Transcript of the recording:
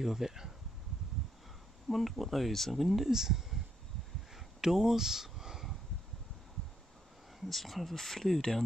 Of it. I wonder what those are. Windows? Doors? There's kind of a flue down.